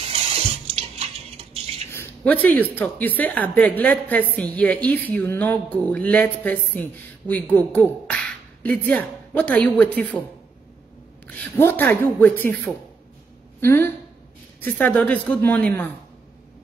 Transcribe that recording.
Wetin you talk? You say, abeg, let person hear. If you no go let person, we go go. Ah, Lydia, what are you waiting for? What are you waiting for? Hmm? Sister Doris, good morning, ma.